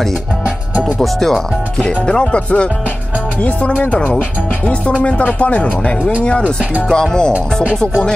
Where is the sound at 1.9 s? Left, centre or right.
Left.